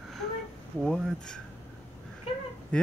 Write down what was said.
Come on. What? Come on.